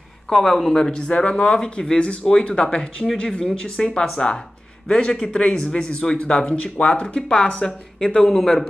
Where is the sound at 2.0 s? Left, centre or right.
Left; by 8.6 s centre.